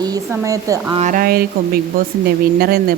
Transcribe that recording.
ഈ സമയത്ത് ആരായിരിക്കും ബിഗ് ബോസിന്റെ വിന്നറെന്ന്.